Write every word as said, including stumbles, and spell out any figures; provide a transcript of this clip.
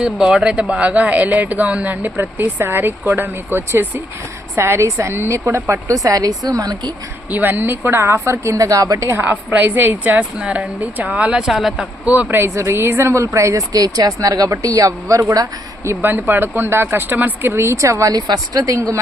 Border అయితే బాగా highlight గా ఉందండి. ప్రతి శారీ కూడా మీకు వచ్చేసి శారీస్ అన్ని కూడా పట్టు శారీస్ మనకి. ఇవన్నీ కూడా ఆఫర్ కింద కాబట్టి హాఫ్ ప్రైజే ఇచ్చేస్తున్నారండి. చాలా చాలా తక్కువ ప్రైస్, రీజనబుల్ ప్రైజెస్కే ఇచ్చేస్తున్నారు కాబట్టి ఎవ్వరు కూడా ఇబ్బంది పడకుండా కస్టమర్స్కి రీచ్ అవ్వాలి ఫస్ట్ థింగ్.